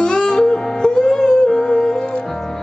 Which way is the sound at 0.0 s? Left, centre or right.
Centre.